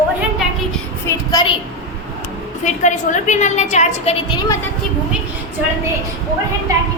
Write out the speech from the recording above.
Overhead ટાંકી fit કરી solar પેનલને ચાર્જ કરી તેની મદદથી ભૂમિ જળને ઓવરહેડ ટાંકી.